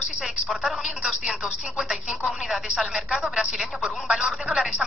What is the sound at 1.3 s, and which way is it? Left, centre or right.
Speech, centre.